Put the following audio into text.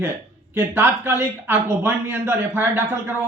છે કે તાત્કાલિક આ કૌભાંડની અંદર એફઆઈઆર દાખલ કરવામાં.